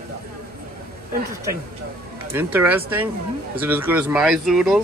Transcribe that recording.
Interesting. Interesting? Mm-hmm. Is it as good as my zoodles?